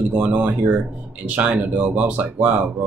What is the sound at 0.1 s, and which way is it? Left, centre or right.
Speech, right.